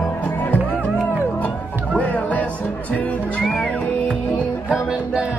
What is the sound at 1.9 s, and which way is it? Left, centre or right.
Music, left.